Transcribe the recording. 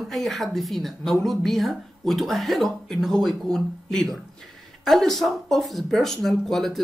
اي حد فينا مولود بيها وتؤهله ان هو يكون leader. قال لي some of the personal qualities.